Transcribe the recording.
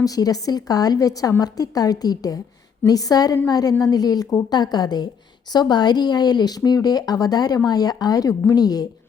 ശിരസിൽ കാൽ വെച്ച് അമർത്തിത്താഴ്ത്തിയിട്ട് നിസ്സാരന്മാരെന്ന നിലയിൽ കൂട്ടാക്കാതെ സ്വഭാര്യയായ ലക്ഷ്മിയുടെ അവതാരമായ ആ രുക്മിണിയെ.